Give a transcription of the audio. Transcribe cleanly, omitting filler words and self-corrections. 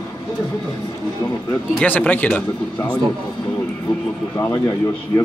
Gdje se prekida? Zakucavanje posle ovog duplog dodavanja još jedno.